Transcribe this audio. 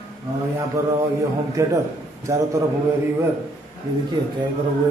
यहाँ पर ये होम थिएटर, चारों तरफ वेयर ही वेयर, ये देखिए चारों तरफ।